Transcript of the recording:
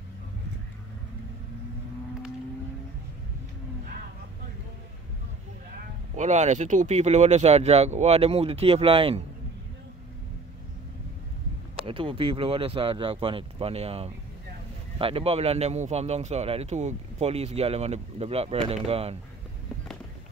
Hold on, there's the two people who just are drag. Why they move the tape line? The two people who just are drag on it, on the like the Babylon they move from down south, like the two police girl them and the black brother them gone.